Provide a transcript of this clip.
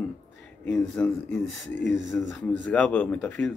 און זענען זיך מתגבר מיט א פיל.